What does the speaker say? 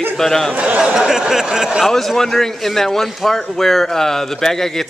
But I was wondering in that one part where the bad guy gets